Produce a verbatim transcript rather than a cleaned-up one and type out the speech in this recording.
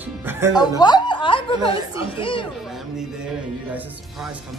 Oh, why would I propose to you? Family there, and you guys a surprise come.